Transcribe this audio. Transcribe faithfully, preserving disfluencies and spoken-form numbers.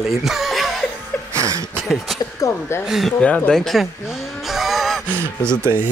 Alleen. Kijk. Het komt, hè. Ja, denk je? Ja, ja. We zitten.